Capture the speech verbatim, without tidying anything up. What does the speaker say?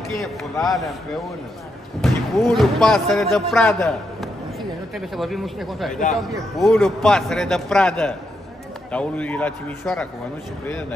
Cheful la alea împreună. Și cu unul pasăre de pradă. În fine, nu trebuie să vorbim muștile contra. Păi da, cu unul pasăre de pradă. Dar unul e la Timișoara acum, nu știu, prieten.